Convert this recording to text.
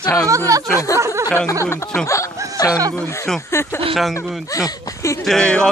장군총, 장군총, 장군총, 장군총. 대왕.